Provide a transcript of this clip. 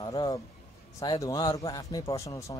र सायद उहाँहरूको आफ्नै पर्सनल।